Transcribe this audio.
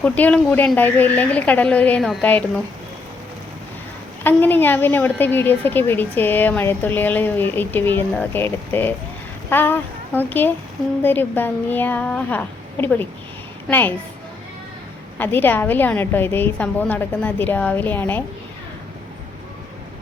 കുട്ടികളും കൂടെ ഉണ്ടായിപ്പോയി, ഇല്ലെങ്കിൽ കടലൊരു നോക്കായിരുന്നു. അങ്ങനെ ഞാൻ പിന്നെ ഇവിടുത്തെ വീഡിയോസൊക്കെ പിടിച്ച് മഴത്തുള്ളികൾ ഇറ്റ് വീഴുന്നതൊക്കെ എടുത്ത്, നോക്കിയേ എന്തൊരു ഭംഗിയാ, അടിപൊളി, നൈസ്. അതിരാവിലെയാണ് കേട്ടോ ഇത്, ഈ സംഭവം നടക്കുന്ന അതിരാവിലെയാണേ.